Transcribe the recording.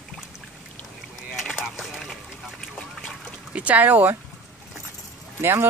Cái chai đâu rồi? Ném.